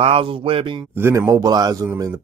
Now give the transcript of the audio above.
Miles' webbing, then immobilizing them in the